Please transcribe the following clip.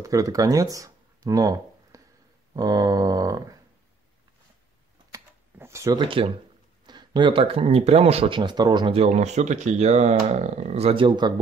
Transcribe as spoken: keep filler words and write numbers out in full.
Открытый конец, но э, все-таки, ну, я так не прям уж очень осторожно делал, но все-таки я задел как бы.